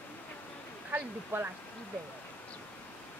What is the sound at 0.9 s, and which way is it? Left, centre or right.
Speech, right.